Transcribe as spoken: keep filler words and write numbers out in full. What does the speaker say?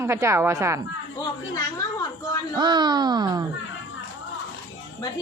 เขาเจ้าว่าซั่น ออกที่หลังมาหอดก่อน เอ เนาะ อ บัด